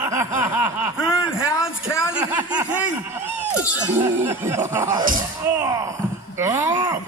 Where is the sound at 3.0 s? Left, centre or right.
Centre.